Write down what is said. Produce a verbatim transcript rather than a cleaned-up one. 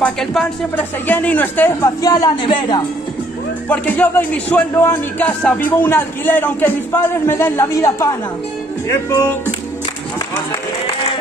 Pa' que el pan siempre se llene y no esté vacía la nevera. Porque yo doy mi sueldo a mi casa, vivo un alquiler aunque mis padres me den la vida pana. ¡Tiempo!